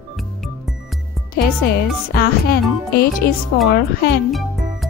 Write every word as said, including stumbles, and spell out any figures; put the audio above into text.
This is a hen. H is for hen.